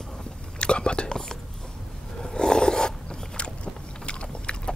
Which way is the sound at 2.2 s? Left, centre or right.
Centre.